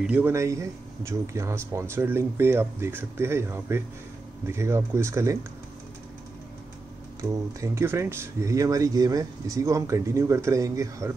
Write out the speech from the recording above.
Video बनाई है जो कि यहाँ स्पॉन्सर्ड लिंक पे आप देख सकते हैं, यहाँ पे दिखेगा आपको इसका लिंक। तो thank you friends, यही हमारी गेम है, इसी को हम कंटिन्यू करते रहेंगे हर।